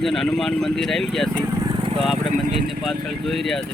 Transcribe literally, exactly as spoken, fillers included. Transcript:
હનુમાન મંદિર આવી ગયા છીએ, તો આપણે મંદિરની પાછળ જોઈ રહ્યા છે.